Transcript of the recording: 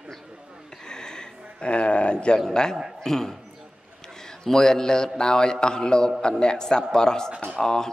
អញ្ចឹងណា មួយអន្លើដោយអស់លោកអអ្នកសប្បុរសទាំងអស់។